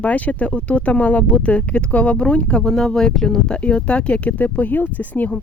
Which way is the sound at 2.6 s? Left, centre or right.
Centre.